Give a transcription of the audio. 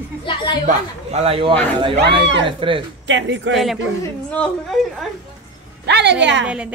La Joana. Va la Joana, la Joana ahí tiene estrés. Qué rico es. No. Dale, vieja.